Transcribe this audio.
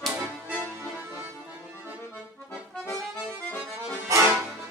(no speech)